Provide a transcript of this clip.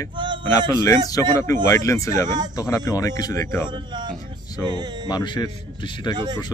মানে আপনার লেন্স যখন আপনি ওয়াইড লেন্সে যাবেন তখন আপনি অনেক কিছু দেখতে পাবেন। সো মানুষের দৃষ্টিটাকেও।